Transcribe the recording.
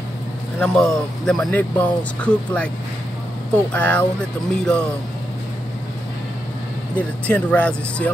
And I'm gonna let my neck bones cook for like 4 hours. Let the meat let it tenderize itself.